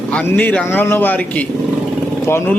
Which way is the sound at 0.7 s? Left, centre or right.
Left.